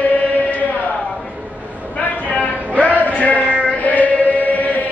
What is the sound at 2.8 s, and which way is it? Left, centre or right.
Chant, left.